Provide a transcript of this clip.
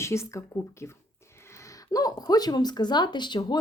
Шістка кубків. Ну, хочу вам сказати, що